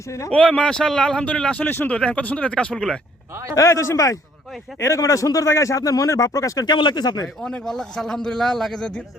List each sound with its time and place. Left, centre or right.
0.3 s speech: centre
3.5 s a man's voice: left
6.7 s speech: left
7.4 s speech: centre